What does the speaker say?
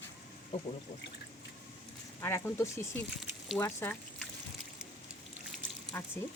ওপর ওপর। আর এখন তো শিশির কুয়াশা আছে।